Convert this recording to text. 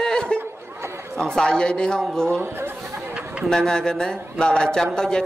សង្ស័យយាយនេះហងស្រួលហ្នឹងហើយគេណាដល់តែចឹងទៅយាយ។